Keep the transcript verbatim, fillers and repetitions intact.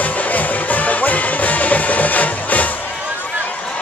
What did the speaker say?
Today. But what did you see at the circus?